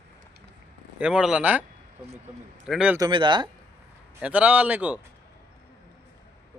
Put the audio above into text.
ఏ model అన్నా? 2009. ఎంత రావాలి నీకు?